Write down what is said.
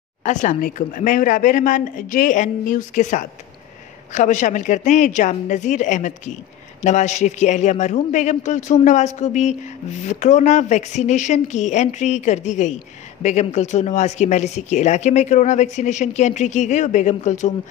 अस्सलाम वालेकुम, मैं हूँ राबिया रहमान JN news के साथ। खबर शामिल करते हैं जाम नज़ीर अहमद की। नवाज शरीफ की अहलिया मरहूम बेगम कुलसूम नवाज़ को भी कोरोना वैक्सीनेशन की एंट्री कर दी गई। बेगम कुलसूम नवाज़ की मेलिसी के इलाके में कोरोना वैक्सीनेशन की एंट्री की गई और बेगम कुलसूम।